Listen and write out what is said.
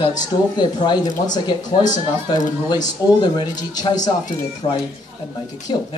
They'd stalk their prey, then once they get close enough, they would release all their energy, chase after their prey, and make a kill.